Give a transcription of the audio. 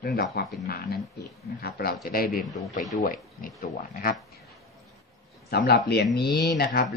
เรื่องราวความเป็นมานั่นเองนะครับ เราจะได้เรียนรู้ไปด้วยในตัวนะครับ สำหรับเหรียญนี้นะครับ